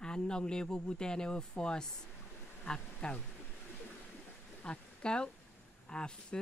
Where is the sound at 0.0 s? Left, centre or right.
Centre.